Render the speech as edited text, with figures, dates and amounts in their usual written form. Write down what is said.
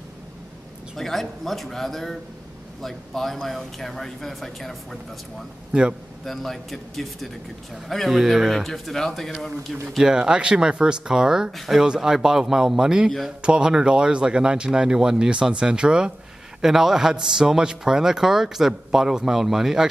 Like, I'd much rather like buy my own camera, even if I can't afford the best one. Yep. Than like get gifted a good camera. I mean, I would never get gifted. I don't think anyone would give me a camera. Yeah, actually, my first car, I bought with my own money, $1,200, like a 1991 Nissan Sentra, and I had so much pride in that car because I bought it with my own money.